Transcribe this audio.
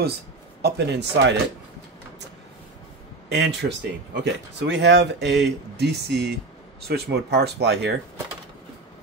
Goes up and inside it. Interesting. Okay, so we have a DC switch mode power supply here.